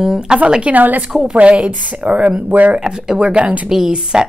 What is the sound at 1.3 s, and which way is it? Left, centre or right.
A woman's voice, right.